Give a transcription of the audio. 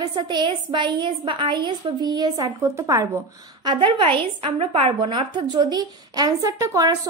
সাথে এস বা ইএস বা ইজ বা ভিএস অ্যাড করতে পারবো, আদারওয়াইজ আমরা পারবো না। অর্থাৎ যদি অ্যান্সারটা করার